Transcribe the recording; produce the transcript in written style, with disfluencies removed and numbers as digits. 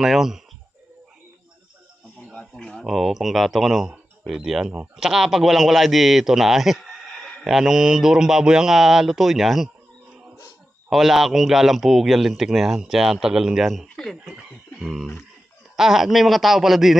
Na yon. Oo, panggatong ano. Pwede yan. Oh. Tsaka pag walang wala dito na eh. Anong durong baboy ang lutuin yan? Wala akong galang puhog yan, lintik na yan. Kaya ang tagal na dyan. Ah, at may mga tao pala din.